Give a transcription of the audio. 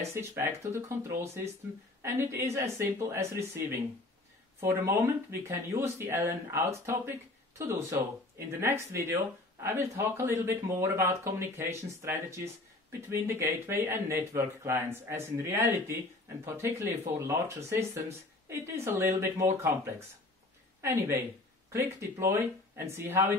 Message back to the control system, and it is as simple as receiving. For the moment, we can use the LNOut topic to do so. In the next video, I will talk a little bit more about communication strategies between the gateway and network clients, as in reality, and particularly for larger systems, it is a little bit more complex. Anyway, click deploy and see how it